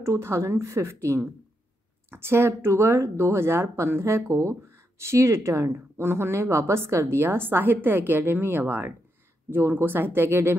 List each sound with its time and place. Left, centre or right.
0.0 s a woman's voice: right